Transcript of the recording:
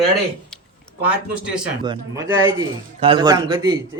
Ready, પાંચમું station. મજા આવી ગઈ. ગતિ.